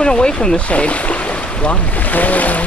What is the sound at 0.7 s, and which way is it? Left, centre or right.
Speech, left.